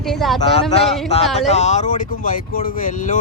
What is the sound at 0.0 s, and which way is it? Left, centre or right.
Speech, centre.